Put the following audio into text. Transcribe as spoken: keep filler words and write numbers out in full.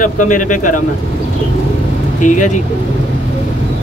रब का मेरे पे करम है, ठीक है जी।